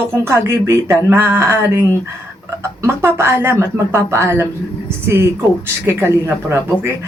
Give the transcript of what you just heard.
Kung kagipitan, maaaring magpapaalam at magpapaalam si Coach kay Kalingap Rab, okay?